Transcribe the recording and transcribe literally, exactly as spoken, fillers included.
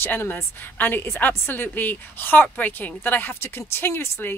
Enemas, and it is absolutely heartbreaking that I have to continuously.